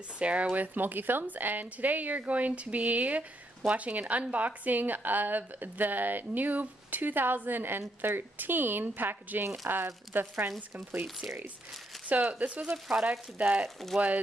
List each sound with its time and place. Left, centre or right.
0.2 s a woman's voice: right
12.1 s a woman's voice: right
12.6 s speech: centre
13.4 s speech: right